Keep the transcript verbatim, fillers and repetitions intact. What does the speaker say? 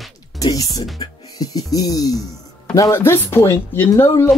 Decent. Now at this point, you're no longer